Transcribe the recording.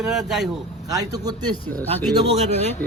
যাই হোক, কাজ তো করতে এসেছি, ফাঁকি দেবো কেন?